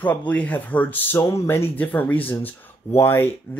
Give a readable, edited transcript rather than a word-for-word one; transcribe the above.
Probably have heard so many different reasons why